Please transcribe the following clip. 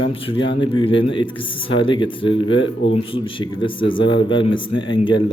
Süryani büyülerini etkisiz hale getirir ve olumsuz bir şekilde size zarar vermesini engeller.